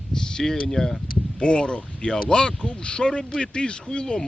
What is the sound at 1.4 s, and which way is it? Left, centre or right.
Speech, left.